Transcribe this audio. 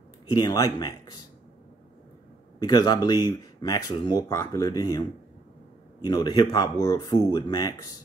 He didn't like Max because I believe Max was more popular than him. You know, the hip-hop world fooled with Max.